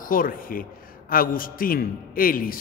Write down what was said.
Jorge, Agustín, Elis.